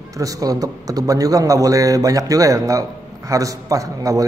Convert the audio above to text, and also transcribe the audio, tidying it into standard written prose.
Terus kalau untuk ketuban juga nggak boleh banyak juga ya, nggak harus pas, nggak boleh.